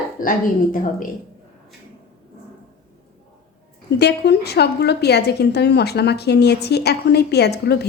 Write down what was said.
লাগিয়ে নিতে হবে। দেখুন, সবগুলো পেঁয়াজে কিন্তু আমি মশলা মাখিয়ে নিয়েছি। এখন এই পেঁয়াজগুলো